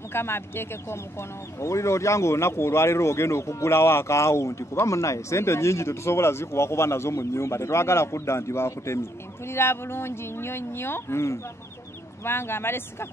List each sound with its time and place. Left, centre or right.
0.1 s speech: left